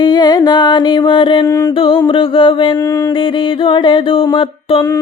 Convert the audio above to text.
ನಾನಿವರೆಂದು ಮೃಗವೆಂದಿರಿದೊಡೆದು. ಮತ್ತೊಂದು.